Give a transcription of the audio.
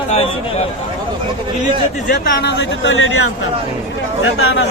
ইলিশ যদি জেতা আনা যাইতো তাহলে এটি আনতাম, জেতা আনা।